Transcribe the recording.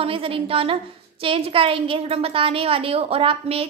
में से ringtone change करेंगे, इस वीडियो में बताने वाली हूँ। और आप में।